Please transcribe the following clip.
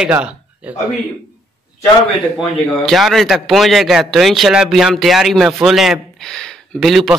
अभी 4 बजे तक पहुंच जाएगा। 4 बजे तक पहुंच जाएगा। तो इंशाल्लाह अभी हम तैयारी में फुल हैं। बिल्लू।